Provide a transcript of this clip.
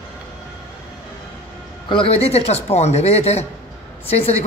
Quello che vedete è il transponder, vedete? Senza di